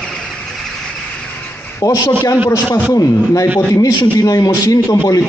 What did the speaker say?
Όσο και αν προσπαθούν να υποτιμήσουν την νοημοσύνη των πολιτών,